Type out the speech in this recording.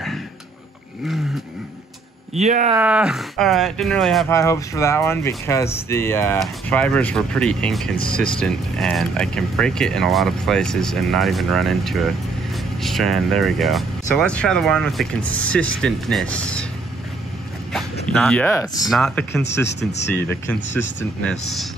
Yeah. All right, didn't really have high hopes for that one because the fibers were pretty inconsistent and I can break it in a lot of places and not even run into a strand. There we go. So let's try the one with the consistentness. Yes. Not the consistency, the consistentness.